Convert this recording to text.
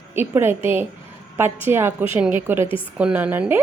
ఇప్పుడైతే పచ్చి ఆకు శనగకూర తీసుకున్నానండి.